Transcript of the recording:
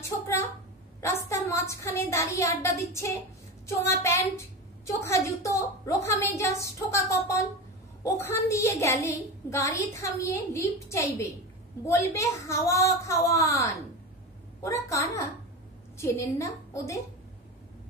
ছোকরা রাস্তার মাঝখানে দাঁড়িয়ে আড্ডা দিচ্ছে, চোঙা প্যান্ট, চোখা জুতো, রোখা মেজাজ, ঠোকা কপাল। ওখান দিয়ে গেলে গাড়ি থামিয়ে লিফট চাইবে, বলবে হাওয়া খাওয়ান। ওরা কারা চেনেন না ওদের?